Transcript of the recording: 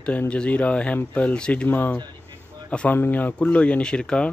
جزیرہ، ہیمپل، سجما، افامیہ، كله يعني شركة.